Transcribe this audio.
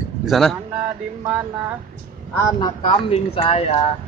Di sana. Di mana anak kambing saya?